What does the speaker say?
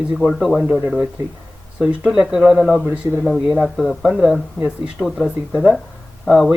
Is equal to 1 divided by 3. So ಇಷ್ಟು ಲೆಕ್ಕಗಳನ್ನು ನಾವು ಬಿಡಿಸಿದ್ರೆ ನಮ್ಗೆ ಏನಾಗ್ತದಪ್ಪ ಅಂದ್ರೆ, ಎಸ್, ಇಷ್ಟು ಉತ್ತರ ಸಿಗ್ತದೆ.